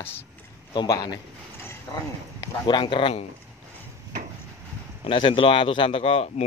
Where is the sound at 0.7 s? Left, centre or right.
Left.